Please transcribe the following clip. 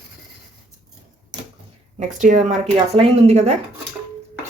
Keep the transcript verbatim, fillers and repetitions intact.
Next మనకి అసలైంది ఉంది కదా.